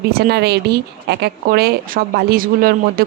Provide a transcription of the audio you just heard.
বিছানা রেডি, এক এক করে সব বালিশগুলোর মধ্যে।